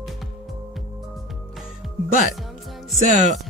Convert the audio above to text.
But, so,